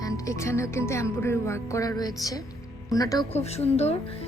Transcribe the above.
And এখানেও কিন্তু embroidery work করা রয়েছে। ওড়নাটাও খুব সুন্দর।